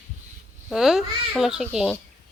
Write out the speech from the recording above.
সমস্যা কি?